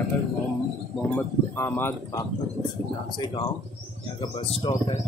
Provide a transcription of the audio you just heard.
पर मोहम्मद आमाद बागपत नाम से गांव, यहाँ का बस स्टॉप है।